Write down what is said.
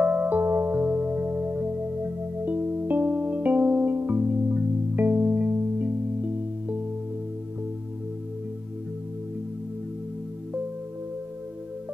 (no speech)